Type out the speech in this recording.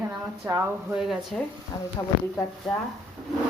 এখানে আমার চাও হয়ে গেছে, আমি খাবো লিকার চা।